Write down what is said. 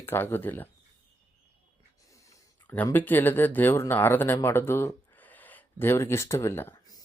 ಆಗೋದಿಲ್ಲ. ನಂಬಿಕೆ ಇಲ್ಲದೆ ದೇವ್ರನ್ನ ಆರಾಧನೆ ಮಾಡೋದು ದೇವರಿಗೆ ಇಷ್ಟವಿಲ್ಲ.